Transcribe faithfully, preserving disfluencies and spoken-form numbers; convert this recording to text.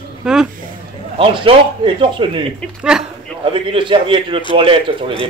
En short et torse nu. Avec une serviette de toilette sur les épaules.